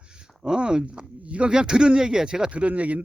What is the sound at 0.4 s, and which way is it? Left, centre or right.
Speech, centre.